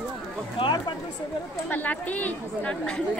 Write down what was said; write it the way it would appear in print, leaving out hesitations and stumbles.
पलाटी।